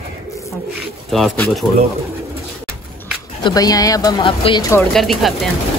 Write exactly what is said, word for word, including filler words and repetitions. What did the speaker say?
चलो इसको तो छोड़ दो। तो भैया आए, अब हम आपको ये छोड़ कर दिखाते हैं।